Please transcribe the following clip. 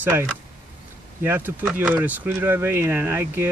Side. You have to put your screwdriver in an angle.